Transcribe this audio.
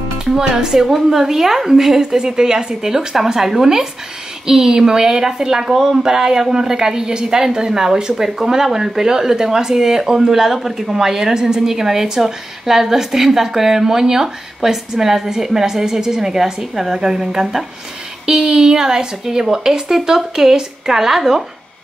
Bueno, segundo día de este 7 días 7 looks, estamos al lunes y me voy a ir a hacer la compra y algunos recadillos y tal, entonces nada, voy súper cómoda. Bueno, el pelo lo tengo así de ondulado porque como ayer os enseñé que me había hecho las dos trenzas con el moño, pues me las he deshecho y se me queda así, la verdad que a mí me encanta. Y nada, eso, que llevo este top que es calado.